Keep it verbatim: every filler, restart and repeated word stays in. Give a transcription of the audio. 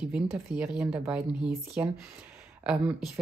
Die Winterferien der beiden Häschen. Ähm, ich